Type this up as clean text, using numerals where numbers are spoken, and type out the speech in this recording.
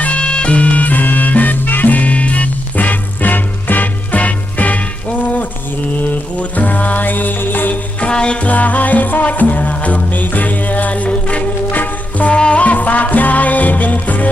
โอ้ถิ่นผู้ไทย ไกลไกลก็อยากไปเยือน ขอฝากใจเป็นเพื่